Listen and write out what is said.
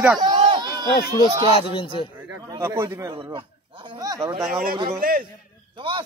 ও, সুরজ কে দিবেন সে? কই দিবেন একবার, তারপর ডাঙাবো বুলি।